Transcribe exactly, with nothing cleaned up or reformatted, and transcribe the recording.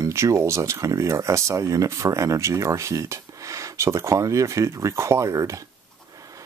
In joules, that's going to be our S I unit for energy or heat. So the quantity of heat required.